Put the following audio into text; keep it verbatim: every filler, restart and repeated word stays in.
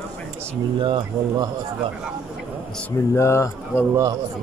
بسم الله والله أكبر، بسم الله والله أكبر.